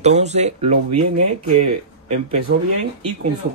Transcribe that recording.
Entonces, lo bien es que empezó bien y con su